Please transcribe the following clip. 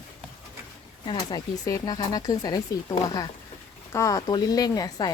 นะคะใส่ P-Safe นะคะหน้าเครื่องใส่ได้ 4 ตัวค่ะ ก็ตัวลิ้นเร่งเนี่ยใส่